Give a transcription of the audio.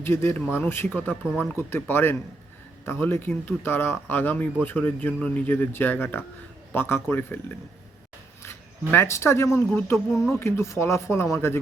নিজেদের মানসিকতা প্রমাণ করতে পারেন, তাহলে কিন্তু তারা আগামী বছরের জন্য নিজেদের জায়গাটা পাকা করে ফেললেন। ম্যাচটা যেমন গুরুত্বপূর্ণ, কিন্তু ফলাফল আমার কাছে।